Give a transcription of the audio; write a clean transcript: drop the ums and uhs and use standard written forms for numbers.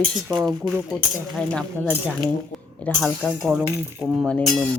বেশি গুঁড়ো করতে হয় না, আপনারা জানেন। এটা হালকা গরম মানে।